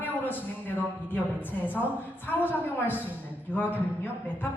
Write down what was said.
으로 진행되던 미디어 매체에서 상호작용할 수 있는 유아교육용 메타.